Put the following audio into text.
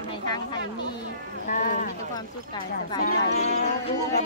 ให้ฮั่งให้มี ค่ะ มีแต่ความสุขกายสบายใจ